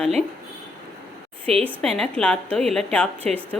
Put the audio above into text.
Face పైన క్లాత్తో ఇలా ట్యాప్ చేస్తూ.